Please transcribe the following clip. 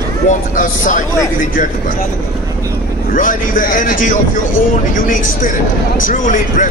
What a sight, ladies and gentlemen. Riding the energy of your own unique spirit, truly.